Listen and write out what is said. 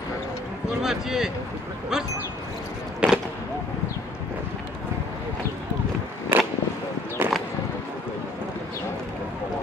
În formație, marș!